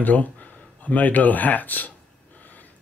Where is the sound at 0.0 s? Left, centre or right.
Left.